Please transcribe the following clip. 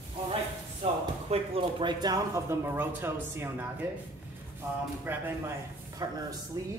All right, so a quick little breakdown of the Moroto Seoinage. Grabbing my partner's sleeve.